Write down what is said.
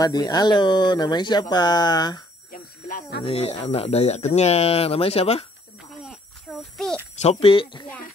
Halo, namanya siapa? Ini anak Dayak Kenyah. Namanya siapa? Sopi. Sopi. Ya.